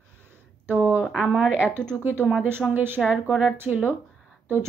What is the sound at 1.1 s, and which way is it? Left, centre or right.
Speech, centre.